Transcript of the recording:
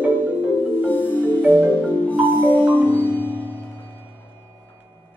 (no speech)